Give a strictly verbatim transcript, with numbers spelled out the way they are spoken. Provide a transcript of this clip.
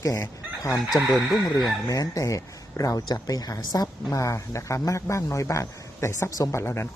แก่ความจำเริญรุ่งเรืองแม้แต่เราจะไปหาทรัพย์มานะคะมากบ้างน้อยบ้าง แต่ทรัพย์สมบัติเหล่านั้น